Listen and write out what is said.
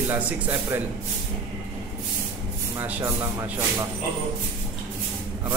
6 April. Mashallah, mashallah.